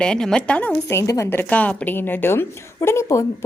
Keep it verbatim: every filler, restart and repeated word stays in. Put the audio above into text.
நம்ம தனவும் சேர்ந்து வந்திருக்கா அப்படின்னதும் உடனே.